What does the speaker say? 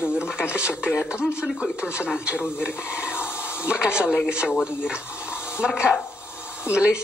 Yiri markaan kasoo tagaya 10 sano, 11 sanaan jiro, yiri, markaasaa layga soo wadu, yiri. Marka Malaysia.